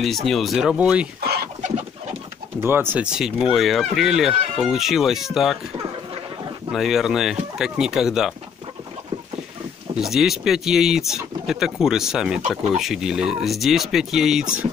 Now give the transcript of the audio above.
Селезнев Зверобой. 27 апреля. Получилось так, наверное, как никогда. Здесь 5 яиц. Это куры сами такое учудили. Здесь 5 яиц.